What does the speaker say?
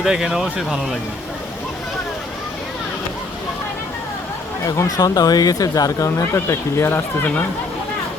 দেখেন, অবশ্যই ভালো লাগবে। এখন সন্ধ্যা হয়ে গেছে, যার কারণে তো একটা ক্লিয়ার আসতেছে না।